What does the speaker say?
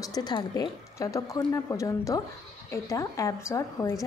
কষতে থাকবে যতক্ষণ না পর্যন্ত এটা অ্যাবজর্ব হয়ে যায়।